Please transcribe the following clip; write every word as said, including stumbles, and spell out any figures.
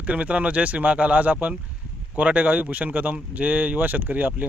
तर मित्रांनो, जय श्री महाकाल. आज आपण कोराटे गावी भूषण कदम, जे युवा शेतकरी आपले.